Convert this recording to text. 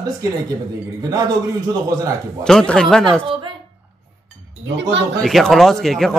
Biskine ke bide girî. Gina dogrî hûn çi dixwazin akê bû. Çon tixek ben ast. Eke xelas ke, eke.